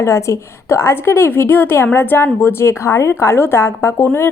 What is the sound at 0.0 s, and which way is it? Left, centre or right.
A woman's voice, left.